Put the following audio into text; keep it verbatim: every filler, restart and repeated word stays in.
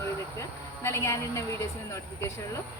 ചെയ്തേക്കുക. എന്നാലേ ഞാനിടുന്ന വീഡിയോസിന് നോട്ടിഫിക്കേഷൻ ഉള്ളൂ.